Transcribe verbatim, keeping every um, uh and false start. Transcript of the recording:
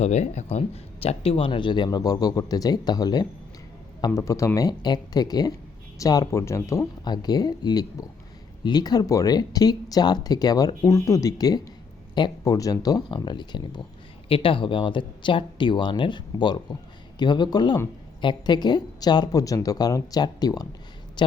হবে এখন চারটি ওয়ানের যদি আমরা বর্গ করতে যাই, তাহলে আমরা প্রথমে এক থেকে চার পর্যন্ত আগে লিখব। লিখার পরে ঠিক চার থেকে আবার উল্টো দিকে এক পর্যন্ত আমরা লিখে নেব। এটা হবে আমাদের চারটি ওয়ানের বর্গ। কিভাবে করলাম? এক থেকে চার পর্যন্ত, কারণ চারটি ওয়ান।